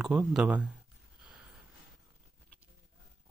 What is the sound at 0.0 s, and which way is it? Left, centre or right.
Speech, centre.